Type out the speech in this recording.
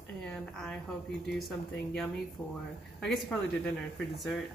And I hope you do something yummy for, I guess you probably do dinner for dessert.